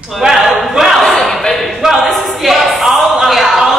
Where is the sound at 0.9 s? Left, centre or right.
Centre.